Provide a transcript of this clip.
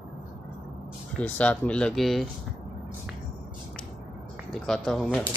के साथ में लगे दिखाता हूँ मैं।